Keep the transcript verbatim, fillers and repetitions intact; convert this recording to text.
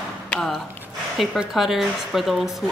Uh, paper cutters for those who